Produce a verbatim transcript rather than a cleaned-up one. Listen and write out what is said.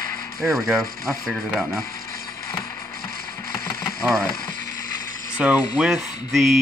There we go. I figured it out now. All right. So with the